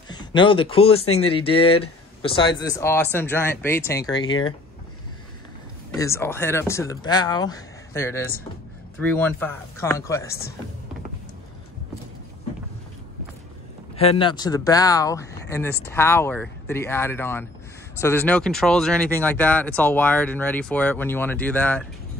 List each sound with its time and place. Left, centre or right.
0.1 s speech: centre
1.0 s speech: left
1.3 s speech: centre
5.9 s speech: centre
13.9 s speech: centre